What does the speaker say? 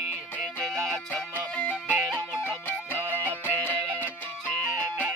دلا چما میر موٹا بسکا پھیرے گا ترچے میر۔